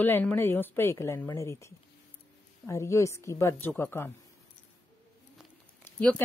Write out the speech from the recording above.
Line बन रही है, उस पर एक लाइन बन रही थी। और यो इसकी बाजू का काम। यो।